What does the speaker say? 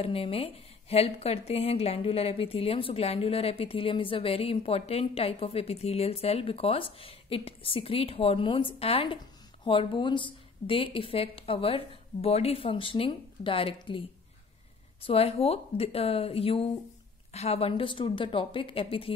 करने में help करते हैं glandular epithelium. So glandular epithelium is a very important type of epithelial cell because it secrete hormones and hormones they affect our body functioning directly. So I hope you have understood the topic epithelium.